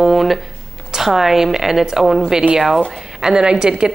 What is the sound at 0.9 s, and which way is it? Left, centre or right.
A woman's voice, centre.